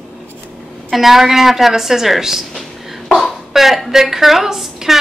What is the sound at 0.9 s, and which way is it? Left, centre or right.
A woman's voice, centre.